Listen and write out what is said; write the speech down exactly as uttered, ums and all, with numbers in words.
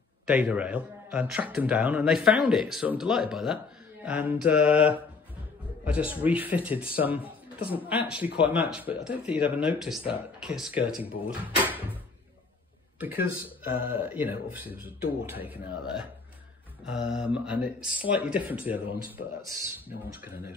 Datarail and tracked them down, and they found it. So I'm delighted by that. And uh, I just refitted some, it doesn't actually quite match, but I don't think you'd ever notice that skirting board because, uh, you know, obviously there was a door taken out of there, um, and it's slightly different to the other ones, but that's, no one's gonna notice.